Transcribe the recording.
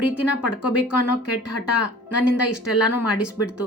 ಪ್ರೀತಿನ ಪಡ್ಕೋಬೇಕು ಅನ್ನೋ ಕೆಟ್ಟ ಹಠ ನನ್ನಿಂದ ಇಷ್ಟೆಲ್ಲಾನು ಮಾಡಿಸ್ಬಿಡ್ತು.